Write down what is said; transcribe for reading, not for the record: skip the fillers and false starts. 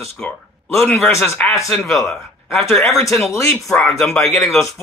To score. Luton versus Aston Villa. After Everton leapfrogged them by getting those